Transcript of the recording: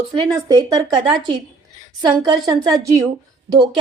पोचले नसते तर कदाचित संकर्षणचा जीव धोक्यात.